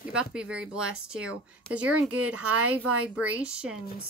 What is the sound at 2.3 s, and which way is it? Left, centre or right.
Speech, right.